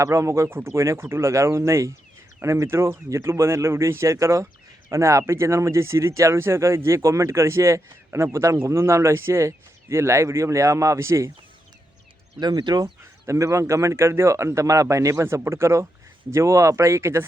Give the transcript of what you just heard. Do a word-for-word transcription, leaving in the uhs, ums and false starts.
આપણામાં કોઈ ખોટું, કોઈને ખોટું લગાડવું નહીં. અને મિત્રો, જેટલું બને એટલું વિડીયો શેર કરો. અને આપણી ચેનલમાં જે સિરીઝ ચાલુ છે કે જે કોમેન્ટ કરશે અને પોતાનું ગામનું નામ લખશે, જે લાઈવ વિડીયો લેવામાં આવશે. તો મિત્રો, તમે પણ કમેન્ટ કરી દો અને તમારા ભાઈને પણ સપોર્ટ કરો. જેવો આપણે એક હજાર.